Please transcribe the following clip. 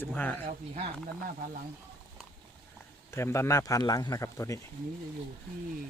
15 L45 ด้านหน้าผ่านหลัง แถมด้านหน้าผ่านหลังนะครับตัวนี้ อันนี้จะอยู่ที่